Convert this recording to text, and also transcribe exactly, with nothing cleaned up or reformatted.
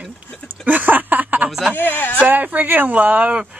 What was that? Yeah. So I freaking love.